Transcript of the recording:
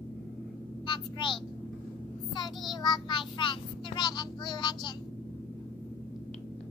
That's great. So do you love my friends, the red and blue engine?